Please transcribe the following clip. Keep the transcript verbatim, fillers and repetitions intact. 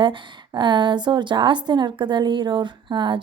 So ಜಾಸ್ತಿ ನರಕದಲ್ಲಿ ಇರೋರು.